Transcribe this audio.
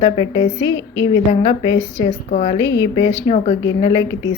పెట్టేసి ఈ విధంగా పేస్ట్ చేసుకోవాలి. ఈ పేస్ట్ని ఒక గిన్నెలోకి.